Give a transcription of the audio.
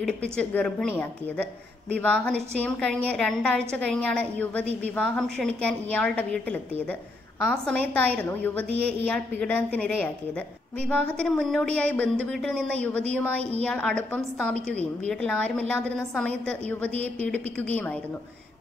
പീഡിപ്പിച്ച് ഗർഭിണിയാക്കിയത്. വിവാഹ നിശ്ചയം കഴിഞ്ഞ് രണ്ടാഴ്ച കഴിഞ്ഞാണ് യുവതി വിവാഹം ക്ഷണിക്കാൻ ഇയാളുടെ വീട്ടിലെത്തിയത്. ആ സമയത്തായിരുന്നു യുവതിയെ ഇയാൾ പീഡനത്തിനിരയാക്കിയത്. വിവാഹത്തിന് മുന്നോടിയായി ബന്ധുവീട്ടിൽ നിന്ന യുവതിയുമായി ഇയാൾ അടുപ്പം സ്ഥാപിക്കുകയും വീട്ടിൽ ആരുമില്ലാതിരുന്ന സമയത്ത് യുവതിയെ പീഡിപ്പിക്കുകയുമായിരുന്നു.